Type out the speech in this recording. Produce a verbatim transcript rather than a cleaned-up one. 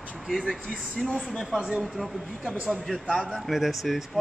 Porque esse aqui, se não souber fazer um trampo de cabeçote injetada, Vai ser.